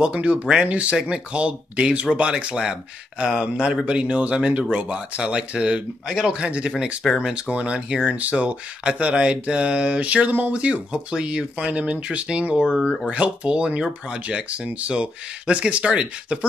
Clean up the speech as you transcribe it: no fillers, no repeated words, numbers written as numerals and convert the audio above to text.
Welcome to a brand new segment called Dave's Robotics Lab. Not everybody knows I'm into robots. I got all kinds of different experiments going on here, and so I thought I'd share them all with you. Hopefully you find them interesting or helpful in your projects. And so let's get started. The first